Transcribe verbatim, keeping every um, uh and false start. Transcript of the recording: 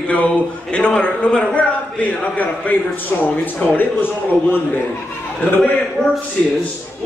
Go, and no matter, no matter where I've been, I've got a favorite song. It's called It Was On a One Day. And the way it works is,